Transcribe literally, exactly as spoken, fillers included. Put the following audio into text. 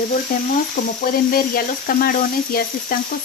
Revolvemos, como pueden ver ya los camarones ya se están cocinando.